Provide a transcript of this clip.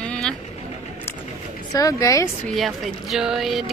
So guys, we have enjoyed.